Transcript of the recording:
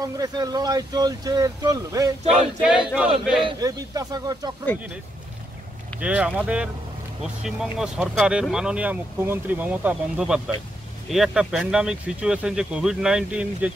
কংগ্রেসের লড়াই চলছে, চলবে, চলছে, চলবে। এই বিদ্যাসাগর চক্র জিনিস যে আমাদের পশ্চিমবঙ্গ সরকারের মাননীয় মুখ্যমন্ত্রী মমতা বন্দ্যোপাধ্যায় এই একটা প্যান্ডামিক সিচুয়েশন, যে কোভিড-19 যে